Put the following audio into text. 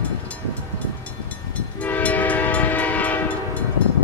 (no speech)